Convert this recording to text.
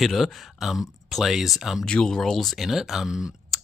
Plays dual roles in it.